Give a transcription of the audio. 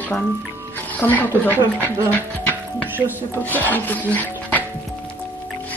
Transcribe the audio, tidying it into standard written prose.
Руками. Кому как удобно. Да. Сейчас я посыплю тут.